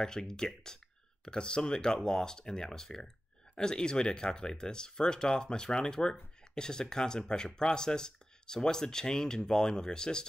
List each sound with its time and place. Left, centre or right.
0.0 s speech: centre